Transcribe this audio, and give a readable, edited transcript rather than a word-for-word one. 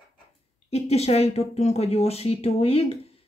Itt is eljutottunk a gyorsítóig.